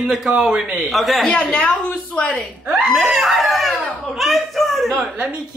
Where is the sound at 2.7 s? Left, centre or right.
Centre.